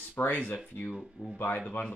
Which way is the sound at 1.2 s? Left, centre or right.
Right.